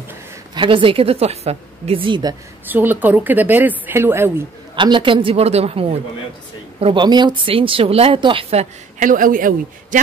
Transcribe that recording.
في حاجة زي كده تحفة جديدة، شغل الكارو كده بارز حلو قوي. عامله كام دي برضه يا محمود؟ 490. 490، شغلها تحفة حلو قوي قوي. دي.